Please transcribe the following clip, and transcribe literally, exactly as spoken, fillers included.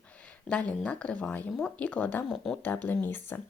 Далі накриваємо і кладемо у тепле місце.